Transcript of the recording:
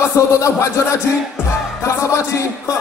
봤어도 나 완전하지. 다 써봤지.